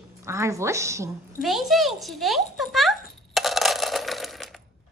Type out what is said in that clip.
Ai, vou sim. Vem, gente, vem, papá.